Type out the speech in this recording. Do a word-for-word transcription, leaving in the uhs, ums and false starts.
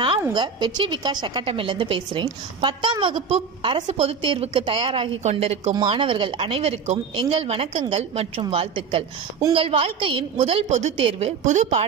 நான் உங்க வெற்றி விகாஷ் அகாடமிலேருந்து பேசுகிறேன். பத்தாம் வகுப்பு அரசு பொதுத் தேர்வுக்கு தயாராகி கொண்டிருக்கும் மாணவர்கள் அனைவருக்கும் எங்கள் வணக்கங்கள் மற்றும் வாழ்த்துக்கள். உங்கள் வாழ்க்கையின் முதல் பொதுத் தேர்வு புது பாட.